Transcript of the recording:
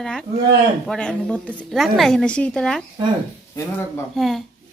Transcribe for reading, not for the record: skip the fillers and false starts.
রাখ, পরে আমি বলতেছি। রাখ না এখানে সিঁড়িতে রাখ। এনে রাখবা। হ্যাঁ।